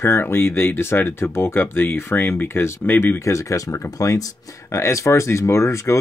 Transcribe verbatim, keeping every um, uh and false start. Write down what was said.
Apparently they decided to bulk up the frame because maybe because of customer complaints. Uh, as far as these motors go,